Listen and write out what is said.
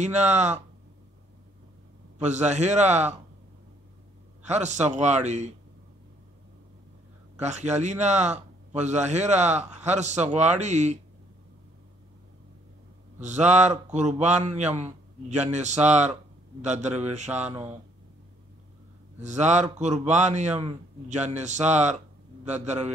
نه په ظاهره هر څه غواړي، که خیالینه په ظاهره هر څه غواړي، زار قربان یم جنسار د درویشانو، زار قربان یم جنسار د درویشانو.